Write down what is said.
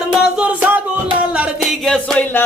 নজর ছাগল আলার দিকে চইলা।